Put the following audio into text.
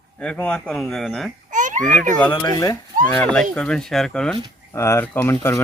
এরকম আর করা যাবে না। ভিডিওটি ভালো লাগলে লাইক করবেন, শেয়ার করবেন আর কমেন্ট করবেন।